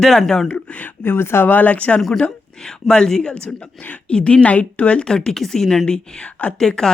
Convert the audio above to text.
ఇద్దరు అంటూ ఉంటారు, మేము 1.25 లక్ష అనుకుంటాం, మళ్ళీ కలిసి ఉంటాం. ఇది నైట్ 12:30కి సీన్ అండి. అత్తయ్య.